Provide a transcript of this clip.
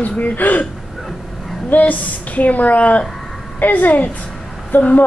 Weird. This camera isn't the